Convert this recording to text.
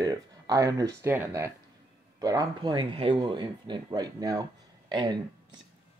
I understand that. But I'm playing Halo Infinite right now, and